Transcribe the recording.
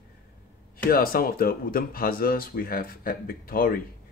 Here are some of the wooden puzzles we have at Victory.